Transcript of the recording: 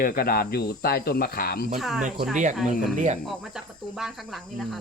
จอกระดาษอยู่ใต้ต้นมะขาม เหมือนคนเรียกเหมือนคนเรียก ออกมาจากประตูบ้านข้างหลังนี่แหละค่ะ